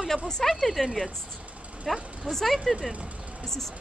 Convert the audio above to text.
Ja, wo seid ihr denn jetzt? Ja, wo seid ihr denn? Es ist